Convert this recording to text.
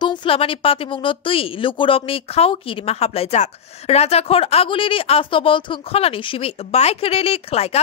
Tungphlamani patimungno tui lukurokni khao kirima hablaijak. Rajakhor Agulini Astobol thungkholani simi bike rally khlaika.